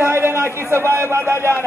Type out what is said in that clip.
Հայրենակիցը Վահե Բադալյանը։